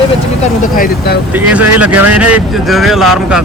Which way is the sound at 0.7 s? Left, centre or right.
Left.